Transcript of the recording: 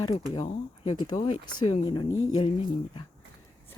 마루고요. 여기도 수용 인원이 10명입니다.